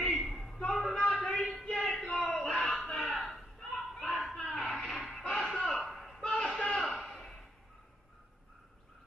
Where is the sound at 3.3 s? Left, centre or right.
Centre.